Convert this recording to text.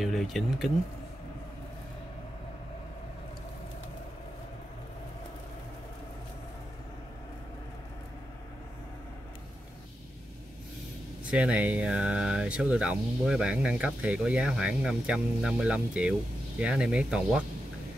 Điều chỉnh kính. Xe này số tự động với bản nâng cấp thì có giá khoảng 555 triệu, giá niêm yết toàn quốc.